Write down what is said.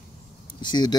You see the